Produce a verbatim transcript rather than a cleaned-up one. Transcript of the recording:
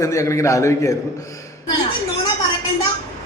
എന്ന് ഞങ്ങളിങ്ങനെ ആലോചിക്കായിരുന്നു. നുണ പറയണ്ട.